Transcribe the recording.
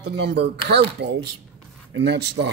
The number carpals, and that's the